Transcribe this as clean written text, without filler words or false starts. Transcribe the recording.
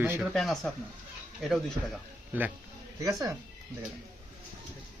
এটার প্যান আছে আপনার, এটাও 200 টাকা। ঠিক আছে, দেখে দেন।